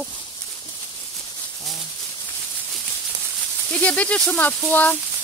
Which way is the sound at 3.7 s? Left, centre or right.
Left.